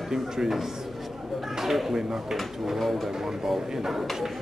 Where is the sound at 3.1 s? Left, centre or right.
Centre.